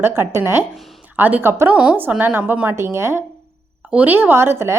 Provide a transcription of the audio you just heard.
கட்டினேன். அதுக்கப்புறம் சொன்னால் நம்ப மாட்டீங்க, ஒரே வாரத்தில்.